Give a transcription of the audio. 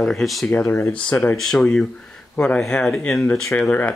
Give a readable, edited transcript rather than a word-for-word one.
Hitched together. I said I'd show you what I had in the trailer at